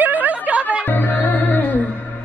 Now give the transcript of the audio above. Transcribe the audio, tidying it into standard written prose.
It was coming.